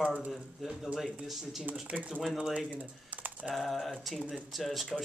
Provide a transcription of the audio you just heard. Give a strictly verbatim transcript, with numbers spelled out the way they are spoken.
Part of the, the, the league. This is the team that's picked to win the league, and uh, a team that uh, is coached.